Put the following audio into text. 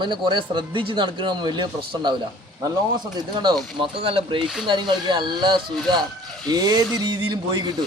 പിന്നെ കുറേ ശ്രദ്ധിച്ച് നടക്കണ വലിയ പ്രശ്നം ഉണ്ടാവില്ല. നല്ലോണം ശ്രദ്ധ. ഇത് കണ്ടോ, മക്കൾക്ക് നല്ല ബ്രേക്കും കാര്യങ്ങളൊക്കെ നല്ല സുഖ, ഏത് രീതിയിലും പോയി കിട്ടും.